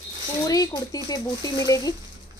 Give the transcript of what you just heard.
पूरी कुर्ती पे बूटी मिलेगी।